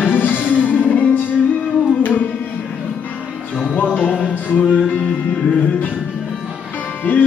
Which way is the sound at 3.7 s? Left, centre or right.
Left.